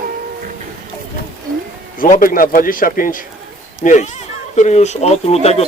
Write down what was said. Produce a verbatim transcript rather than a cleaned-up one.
Żłobek na dwadzieścia pięć miejsc, który już od lutego.